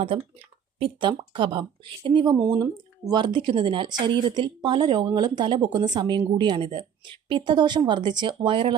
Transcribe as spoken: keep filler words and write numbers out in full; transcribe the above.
വാതം, പിത്തം, കഫം എന്നിവ മൂന്നും വർദ്ധിക്കുന്നതിനാൽ ശരീരത്തിൽ പല രോഗങ്ങളും തലപൊക്കുന്ന സമയം കൂടിയാണിത്. പിത്തദോഷം വർദ്ധിച്ച് വയറിള.